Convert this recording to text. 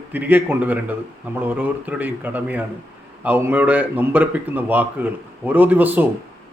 തിരികെ കൊണ്ടുവരേണ്ടത് നമ്മൾ ഓരോരുത്തരുടെയും കടമയാണ്. ആ ഉമ്മയുടെ നൊമ്പരപ്പിക്കുന്ന വാക്കുകൾ ഓരോ ദിവസവും.